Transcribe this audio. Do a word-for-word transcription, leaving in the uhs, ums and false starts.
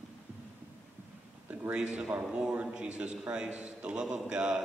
The grace of our Lord Jesus Christ, the love of God,